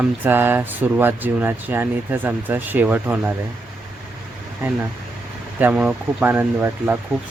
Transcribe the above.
आमचा सुरुवात जीवनाची आणि इथंच आमचा शेवट होणार आहे, है ना. त्यामुळं खूप आनंद वाटला खूप.